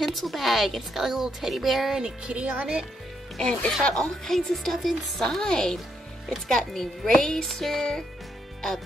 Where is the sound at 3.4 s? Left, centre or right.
Left.